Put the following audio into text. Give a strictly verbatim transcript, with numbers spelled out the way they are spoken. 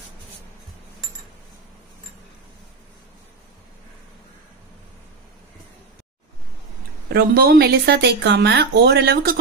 ரொம்பவும் மெலிசா தேய்க்காம ஓரளவுக்கு.